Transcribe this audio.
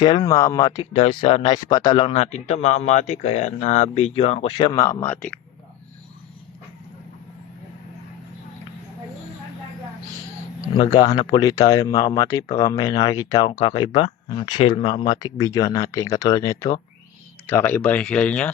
Shell mga kamatik, dahil sa naispata lang natin to mga kamatik, kaya na-videohan ko siya mga kamatik. Maghahanap ulit tayo mga kamatik para may nakikita akong kakaiba. Ang shell mga kamatik, videohan natin. Katulad nito, kakaiba yung shell niya.